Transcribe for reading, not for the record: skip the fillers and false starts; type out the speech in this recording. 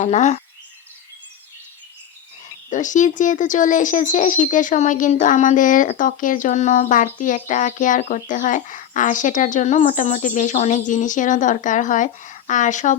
না। তো শীত যেহেতু চলে এসেছে, শীতের সময় কিন্তু আমাদের ত্বকের জন্য বাড়তি একটা কেয়ার করতে হয়, আর সেটার জন্য মোটামুটি বেশ অনেক জিনিসেরও দরকার হয়। আর সব।